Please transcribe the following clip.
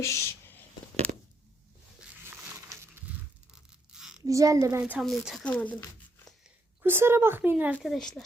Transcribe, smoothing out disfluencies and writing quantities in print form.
Güzel de ben tam takamadım. Kusura bakmayın arkadaşlar.